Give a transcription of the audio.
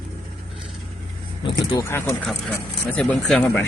เบิ่งประตูข้างคนขับครับ ไม่ใช่เบิ่งเครื่องมาบัด